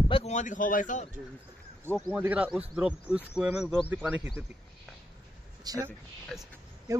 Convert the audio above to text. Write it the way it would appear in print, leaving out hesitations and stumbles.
भाई कुआं दिखाओ भाई साहब, वो कुआं दिख रहा, उस कुएं में द्रौपदी पानी खींचती थी। अच्छा। ऐसे।